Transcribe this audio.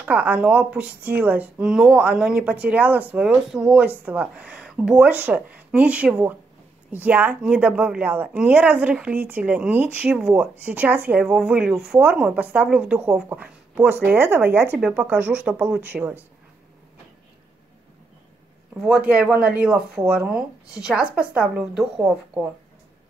Оно опустилось, но оно не потеряло свое свойство. Больше ничего я не добавляла, ни разрыхлителя, ничего. Сейчас я его вылью в форму и поставлю в духовку. После этого я тебе покажу, что получилось. Вот я его налила в форму. Сейчас поставлю в духовку.